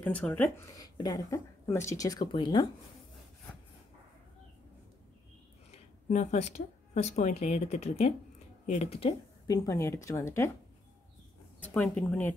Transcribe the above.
இருக்குன்னு சொல்கிறேன். இப்போ டேரெக்டாக நம்ம ஸ்டிச்சஸ்க்கு போயிடலாம். நான் ஃபஸ்ட் பாயிண்டில் எடுத்துகிட்ருக்கேன். எடுத்துகிட்டு பின் பண்ணி எடுத்துகிட்டு வந்துட்டேன். ஃபஸ்ட் பாயிண்ட் பின் பண்ணி.